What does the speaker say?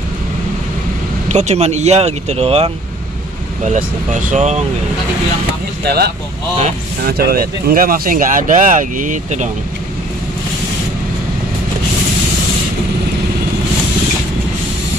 Kok cuman iya gitu doang? Balasnya kosong gitu. Tadi bilang kamu Stella? Bohong. Hah? Nah, coba lihat. Enggak, maksudnya enggak ada gitu dong.